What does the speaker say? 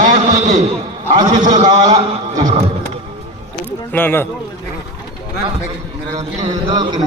నాయకులకి ఆశీస్సులు కావాలా? తీసుకో.